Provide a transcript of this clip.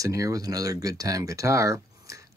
In here with another Good Time Guitar.